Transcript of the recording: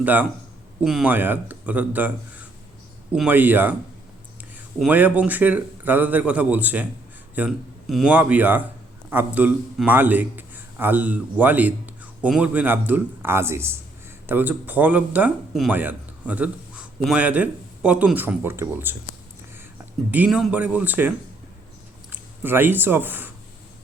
The Umayyad, অর্থাৎ the Umayya বংশের রাজাদের কথা বলছে, যেমন মুয়াবিয়া, আব্দুল মালিক, আল ওয়ালিদ, ওমর বিন আব্দুল আজিজ। তারপর বলছে fall of the Umayyad, অর্থাৎ উমাইয়াদের পতন সম্পর্কে বলছে। ডি নম্বরে বলছে রাইজ অফ।